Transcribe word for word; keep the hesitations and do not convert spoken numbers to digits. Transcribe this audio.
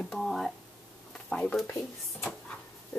I bought fiber paste.